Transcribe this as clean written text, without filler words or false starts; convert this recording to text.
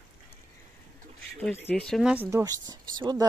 Что здесь у нас дождь? Всюду.